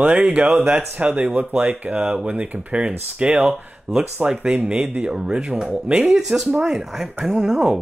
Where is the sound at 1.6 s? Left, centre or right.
Right.